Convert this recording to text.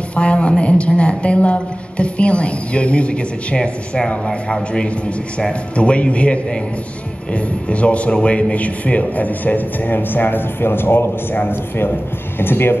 File on the internet. They love the feeling. Your music gets a chance to sound like how Dre's music sounds. The way you hear things is also the way it makes you feel. As he says, to him, sound is a feeling. To all of us, sound is a feeling. And to be able